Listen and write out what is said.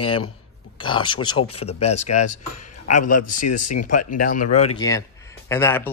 And gosh, let's hope for the best, guys. I would love to see this thing putting down the road again. And I